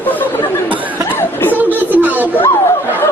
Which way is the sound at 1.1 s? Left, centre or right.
Left.